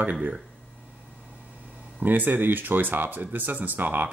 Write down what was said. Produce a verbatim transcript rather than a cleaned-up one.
Fucking beer. I mean, they say they use choice hops. It, this doesn't smell hoppy.